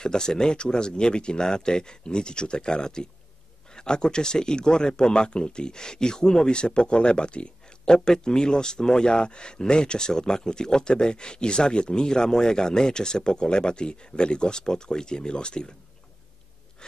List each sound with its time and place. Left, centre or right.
0.0 s speech: centre